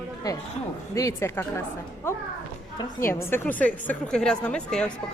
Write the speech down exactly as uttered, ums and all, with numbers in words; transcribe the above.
Е, дивіться, яка краса. Оп. Ні, свекрухи, свекрухи грязна миска, я ось покажу.